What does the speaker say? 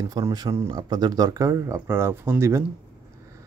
Information আপনাদের দরকার, আপনারা ফোন দিবেন।